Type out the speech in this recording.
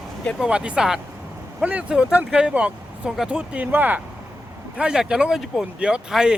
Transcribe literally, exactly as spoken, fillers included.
เกร็ดประวัติศาสตร์ พระนเรศวรท่านเคยบอกส่งกับทูตจีนว่า ถ้าอยากจะรบกับญี่ปุ่นเดี๋ยวไทย